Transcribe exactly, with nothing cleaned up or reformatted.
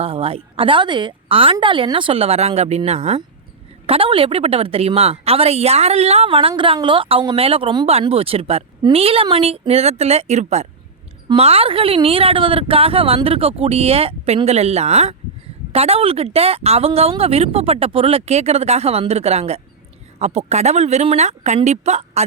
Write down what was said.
பாவாய். அதாவது ஆண்டாள் என்ன சொல்ல வர்றாங்க அப்படின்னா, கடவுள் எப்படிப்பட்டவர் தெரியுமா? அவரை யாரெல்லாம் வணங்குறாங்களோ அவங்க மேல ரொம்ப அன்பு வச்சிருப்பார். நீலமணி நிறத்துல இருப்பார். மார்கழி நீராடுவதற்காக வந்திருக்கக்கூடிய பெண்கள் எல்லாம் கடவுள்கிட்ட அவங்கவுங்க விருப்பப்பட்ட பொருளை கேட்கறதுக்காக வந்திருக்கிறாங்க. அப்போ கடவுள் விரும்பினா கண்டிப்பாக.